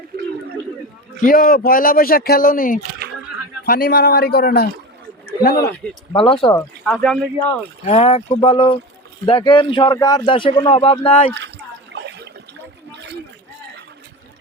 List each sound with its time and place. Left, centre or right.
1.2 s speech: left
6.1 s a man's voice: left
6.8 s speech: centre
7.9 s a man's voice: left
11.9 s water: right